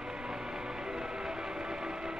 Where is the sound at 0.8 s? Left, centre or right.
Centre.